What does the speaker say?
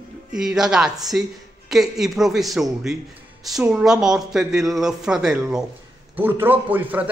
I ragazzi che i professori sulla morte del fratello. Purtroppo il fratello.